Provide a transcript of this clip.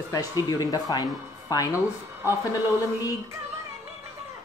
Especially during the finals of an Alolan League.